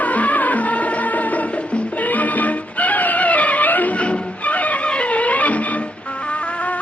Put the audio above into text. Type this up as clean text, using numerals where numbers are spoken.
(no speech)